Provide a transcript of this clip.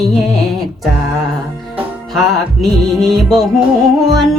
แยกจาก ภาคนี้บ่หวน